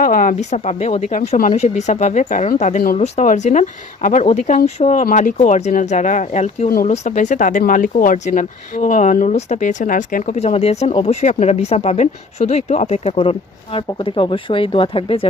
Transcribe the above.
Visa পাবে, অধিকাংশ মানুষের ভিসা পাবে, কারণ তাদের নুলুস্তা অরিজিনাল, আবার অধিকাংশ মালিকও অরিজিনাল। যারা এলকিউ নুলুস্তা পেয়েছে তাদের মালিকও অরিজিনাল। তো নুলুস্তা পেয়েছেন আর স্ক্যান কপি জমা দিয়েছেন, অবশ্যই আপনারা ভিসা পাবেন, শুধু একটু অপেক্ষা করুন। আমার পক্ষ থেকে অবশ্যই দোয়া থাকবে।